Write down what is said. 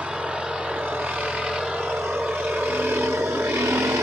(no speech)